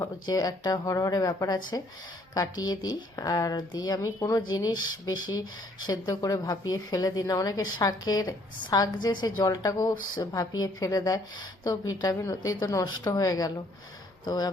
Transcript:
যে একটা হরহরে ব্যাপার আছে কাটিয়ে দিই। আর দিয়ে আমি কোনো জিনিস বেশি সেদ্ধ করে ভাপিয়ে ফেলে দিই না। অনেকে শাক যে সে জলটাকেও ভাপিয়ে ফেলে দেয়, তো ভিটামিন ওতেই তো নষ্ট হয়ে গেল। তো।